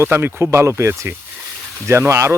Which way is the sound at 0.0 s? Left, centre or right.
Right.